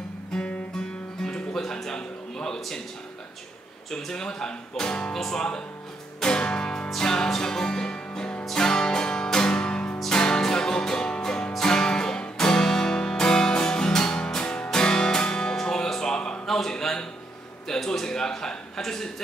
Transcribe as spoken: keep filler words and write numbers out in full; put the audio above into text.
我们就不会弹这样的了，我们会有个渐强的感觉。所以我们这边会弹嘣，用刷的，嘣，恰恰嘣嘣，恰嘣嘣，恰恰嘣嘣，恰嘣嘣。我后面的刷法，那我简单的做一次给大家看，它就是这。